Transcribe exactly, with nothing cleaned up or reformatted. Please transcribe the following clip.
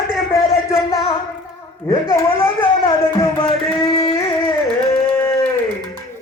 பேர சொன்னா எங்க உலகம் நடுங்குமடி.